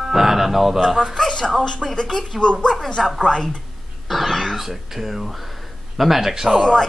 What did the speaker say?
That and all the professor asked me to give you a weapons upgrade. Music too. The magic sword. All right.